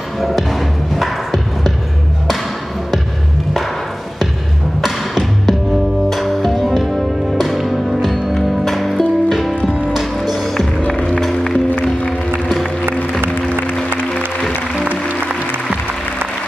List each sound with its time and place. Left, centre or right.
0.2 s music: centre
4.8 s a sound: centre
6.0 s music: centre
13.5 s music: left